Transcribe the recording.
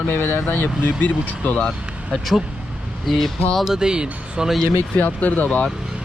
Meyvelerden yapılıyor, 1,5 dolar. Yani çok pahalı değil. Sonra yemek fiyatları da var.